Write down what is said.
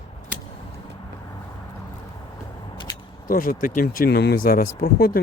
Тож, таким чином ми зараз проходимо.